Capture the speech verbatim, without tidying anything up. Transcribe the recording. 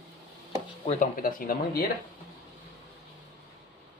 Vou cortar um pedacinho da mangueira.